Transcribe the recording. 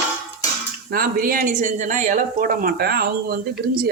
நான் பிரியாணி செஞ்சேன்னா இலை போட மாட்டேன். அவங்க வந்து பிரிஞ்சி.